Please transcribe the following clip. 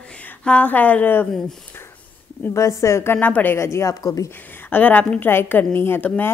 हाँ खैर बस करना पड़ेगा जी आपको भी अगर आपने ट्राई करनी है तो। मैं।